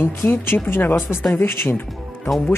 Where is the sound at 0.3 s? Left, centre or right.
Left.